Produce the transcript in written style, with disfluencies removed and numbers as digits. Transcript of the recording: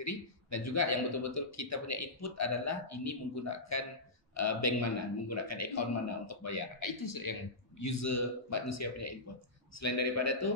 Dan juga yang betul-betul kita punya input adalah ini menggunakan bank mana, menggunakan account mana untuk bayar. Itu yang user manusia punya input. Selain daripada tu,